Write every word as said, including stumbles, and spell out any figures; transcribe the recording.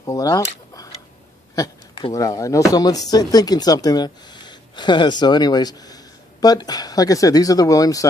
Pull it out. Pull it out. I know someone's thinking something there. So anyways, but like I said, these are the Williams.